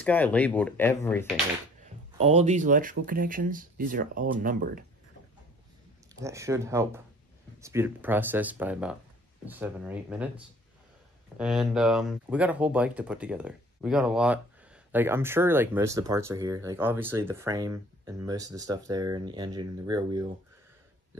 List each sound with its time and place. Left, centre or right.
0.0 s speech: centre
2.1 s speech: right
6.1 s speech: centre